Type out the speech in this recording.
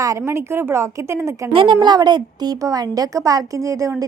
അരമണിക്കൂർ ബ്ലോക്കിൽ തന്നെ നിൽക്കണം. അങ്ങനെ നമ്മൾ അവിടെ എത്തി. ഇപ്പോൾ വണ്ടിയൊക്കെ പാർക്കിംഗ് ചെയ്തുകൊണ്ട്.